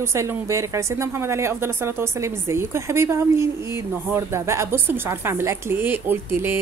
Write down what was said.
وسلم وبارك على سيدنا محمد عليه أفضل الصلاة والسلام. ازيكم يا حبايبي، عاملين إيه النهارده بقى؟ بصوا مش عارفه اعمل اكل إيه، قلت.